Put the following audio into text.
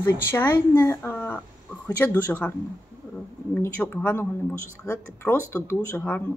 Звичайне, хоча дуже гарно. Нічого поганого не можу сказати, просто дуже гарно.